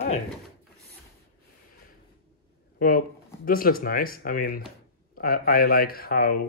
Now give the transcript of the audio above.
Hi. Well, this looks nice. I mean, I like how